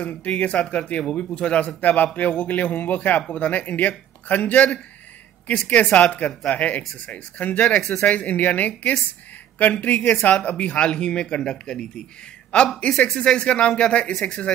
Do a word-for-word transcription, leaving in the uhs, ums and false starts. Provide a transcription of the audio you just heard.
Country के साथ करती है वो भी पूछा जा सकता है। अब आप लोगों के लिए होमवर्क है, आपको बताना है इंडिया खंजर किसके साथ करता है एक्सरसाइज। खंजर एक्सरसाइज इंडिया ने किस कंट्री के साथ अभी हाल ही में कंडक्ट करी थी। अब इस एक्सरसाइज का नाम क्या था? इस एक्सरसाइज।